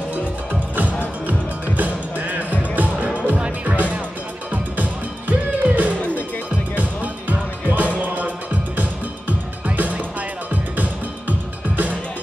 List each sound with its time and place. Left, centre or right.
0.1 s music: right
5.3 s music: right
9.7 s music: right